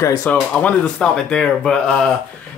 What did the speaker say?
Okay, so I wanted to stop it there, but